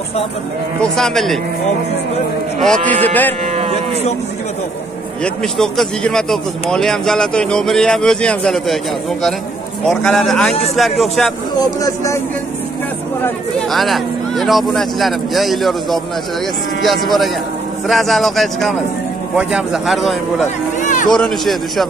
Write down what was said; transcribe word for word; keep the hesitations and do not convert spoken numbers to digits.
To'qson birlik. Olti yuz bir. Yetmish to'qqiz yigirma to'qqiz. Yetmish to'qqiz yigirma to'qqiz. Moli ham zalatoy, nomeri ham, o'zi ham zalatoy ekan. So'ng qarang. Orqalari anguslarga o'xshab. Obunachilarga skidkasi bor ekan. Ana, meni obunachilarimga, Elyor o'z obunachilarga skidkasi bor ekan. Sразу aloqaga chiqamiz. Bokamizda har doim bo'ladi. Ko'rinishi edi o'sha.